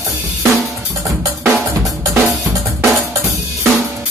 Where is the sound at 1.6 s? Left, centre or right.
Right.